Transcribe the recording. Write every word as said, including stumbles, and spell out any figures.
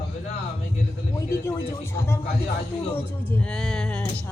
হবে না, আমি গেলে তাহলে ওইদিকে ওই যে ওই সাদার মধ্যে কত রয়েছে ওই যে। হ্যাঁ হ্যাঁ।